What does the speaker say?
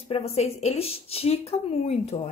Pra vocês, ele estica muito, ó.